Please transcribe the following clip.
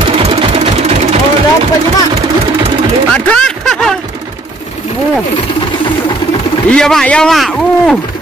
Oh, apa iki, Mak? Ada. Iya, Mak, iya, Mak.